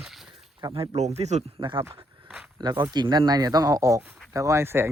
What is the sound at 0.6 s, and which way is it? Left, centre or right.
Speech, right.